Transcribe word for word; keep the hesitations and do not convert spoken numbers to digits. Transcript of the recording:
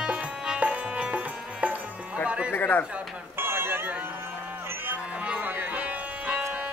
कठपुतली का डांस। आगे आगे आइए, सब लोग आगे आइए।